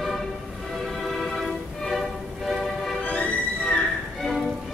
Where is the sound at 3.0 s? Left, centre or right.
Left.